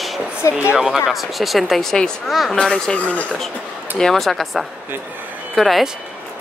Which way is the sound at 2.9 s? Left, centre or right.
Left.